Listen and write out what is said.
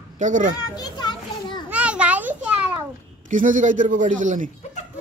क्या कर रहा है? मैं गाड़ी से आ रहा हूँ। किसने सिखाई तेरे को गाड़ी चलानी?